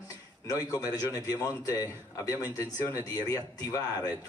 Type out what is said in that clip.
Noi come Regione Piemonte abbiamo intenzione di riattivare.